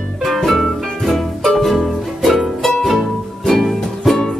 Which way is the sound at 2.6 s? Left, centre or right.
Centre.